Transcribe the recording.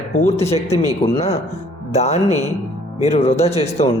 పూర్తి శక్తి మీకున్నా దాన్ని మీరు వృధా చేస్తూ.